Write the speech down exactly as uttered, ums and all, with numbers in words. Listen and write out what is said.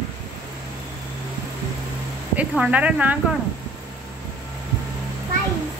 ଏ ଥଣ୍ଡାର ନାଁ କ'ଣ?